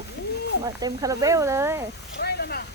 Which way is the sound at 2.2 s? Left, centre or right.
Left.